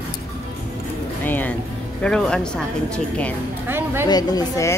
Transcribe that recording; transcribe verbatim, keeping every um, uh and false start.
Ayan. Pero ano sa akin, chicken. What he said?